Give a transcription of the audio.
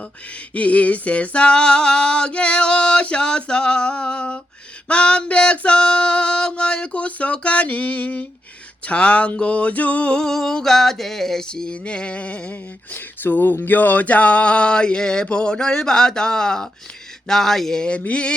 이 세상에 오셔서 만백성을 구속하니 창조주가 대신에 순교자의 본을 받아 나의.